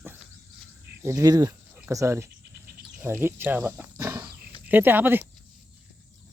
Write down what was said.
ఇటు తిరుగు ఒక్కసారి. అది చేప అయితే ఆపది.